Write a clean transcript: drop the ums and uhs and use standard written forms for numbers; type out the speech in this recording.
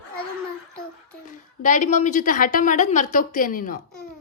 ಅದು ಮರ್ತೋಗ್ತೀನಿ. Daddy mummy ಜೊತೆ ಹಠ ಮಾಡೋದು ಮರ್ತೋಗ್ತೀಯ ನೀನು.